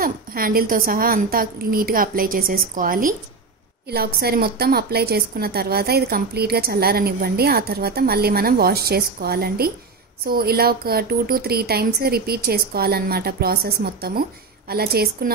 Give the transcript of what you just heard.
హ్యాండిల్తో సహా అంతా నీట్గా అప్లై చేసేసుకోవాలి. ఇలా ఒకసారి మొత్తం అప్లై చేసుకున్న తర్వాత ఇది కంప్లీట్గా చల్లారనివ్వండి. ఆ తర్వాత మళ్ళీ మనం వాష్ చేసుకోవాలండి. సో ఇలా ఒక 2 to 3 times repeat చేసుకోవాలన్నమాట ప్రాసెస్ మొత్తము. అలా చేసుకున్న.